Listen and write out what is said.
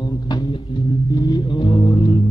ងឃ្លាតពីអូន។